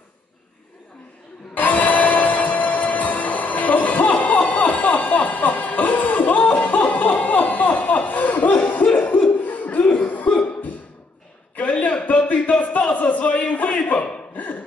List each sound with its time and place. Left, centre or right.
1.5 s music: left
6.3 s music: left
8.9 s laughter: left
9.4 s chuckle: left
10.0 s cough: left
11.5 s a sound: left